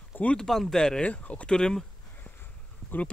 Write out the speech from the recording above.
Kult Bandery, o którym grupy